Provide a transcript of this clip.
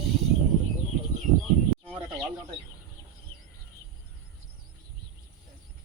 আমার একটা ওয়াল।